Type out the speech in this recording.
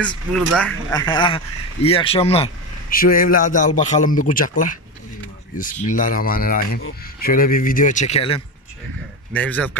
Burada. İyi akşamlar. Şu evladı al bakalım bir kucakla. Bismillahirrahmanirrahim. Şöyle bir video çekelim. Nevzat.